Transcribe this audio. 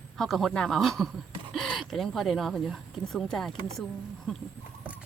เฮาก็หดน้ำเอา ก็ยังพอได้หน่อเพิ่นอยู่ กิมซุงจ้า กิมซุง